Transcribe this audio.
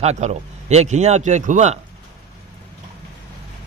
करो, एक हियाँ तो एक हुआ।